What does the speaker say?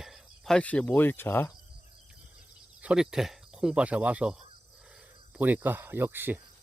85일차 서리태 콩밭에 와서 보니까 역시.